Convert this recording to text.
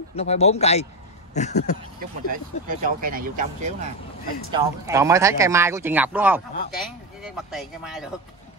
Nó phải 4 cây. Chút mình phải cho cây này vô trong xíu nè. Phải cho cái cây. Còn mới thấy cây mai của chị Ngọc đúng không? Không có chán cái mặt tiền cây mai được.